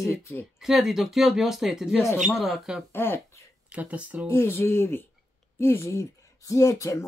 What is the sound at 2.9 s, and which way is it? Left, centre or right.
Speech, left.